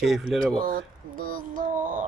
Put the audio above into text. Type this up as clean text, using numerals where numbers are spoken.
Keyiflere bak. Tatlılar.